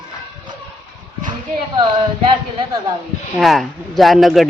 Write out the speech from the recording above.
હા, જો આ નગર.